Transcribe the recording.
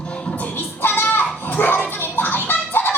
트리스타나, 하루 종일 바위만 쳐다봐.